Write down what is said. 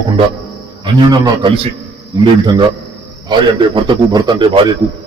అన్యోన్యంగా కలిసి ఉండే విధంగా భార్య అంటే భర్తకు, భర్త అంటే భార్యకు.